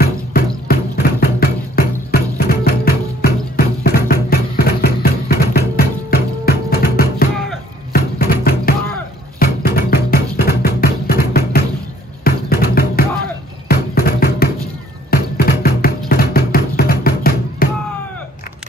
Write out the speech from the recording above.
(no speech)